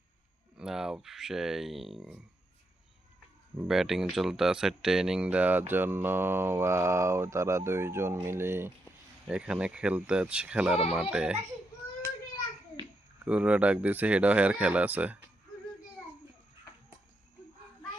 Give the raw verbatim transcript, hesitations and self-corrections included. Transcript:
না, সেই ব্যাটিং চলতে আছে ট্রেনিং দেওয়ার জন্য। ওয়াও, তারা দুইজন মিলে এখানে খেলতে খেলার মাঠে। কুররা ডাক দিছে, হেডা হেয়ার খেলা আছে।